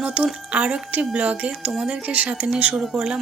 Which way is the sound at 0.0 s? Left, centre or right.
Right.